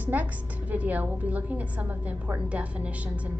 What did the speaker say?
Next video, we'll be looking at some of the important definitions and